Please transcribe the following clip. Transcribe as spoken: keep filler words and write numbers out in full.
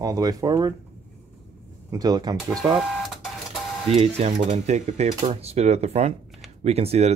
All the way forward until it comes to a stop. The A T M will then take the paper, spit it at the front. We can see that